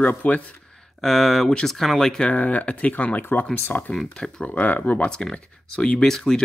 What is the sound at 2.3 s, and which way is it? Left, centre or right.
Speech, left.